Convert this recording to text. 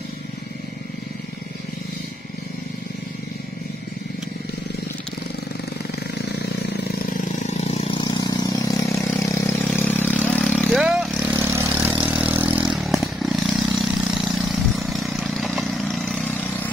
Yuk.